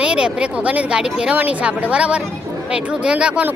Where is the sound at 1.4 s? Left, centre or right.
Right.